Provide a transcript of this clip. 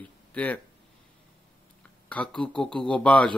って、各国語バージョン。